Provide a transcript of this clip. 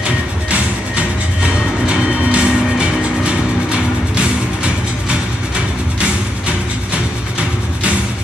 (no speech)